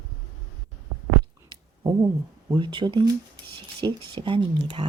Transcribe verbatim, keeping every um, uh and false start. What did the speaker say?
오, 물초등 씩씩 시간입니다.